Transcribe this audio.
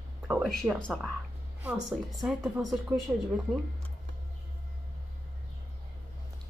أو أشياء صراحة. تفاصيل، هسه هاي التفاصيل كلش عجبتني.